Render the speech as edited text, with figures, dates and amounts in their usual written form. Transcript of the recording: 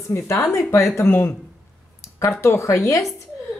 Сметаной, поэтому картоха есть.